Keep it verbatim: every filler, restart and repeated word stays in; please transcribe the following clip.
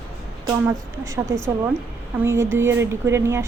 তো আমার সাথে চলুন, আমি ধুয়ে রেডি করে নিয়ে।